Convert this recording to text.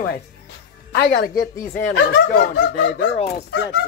Anyways, I got to get these animals going today. They're all set.